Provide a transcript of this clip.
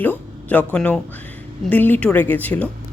যখন ও দিল্লি ট্যুরে গেছিলো।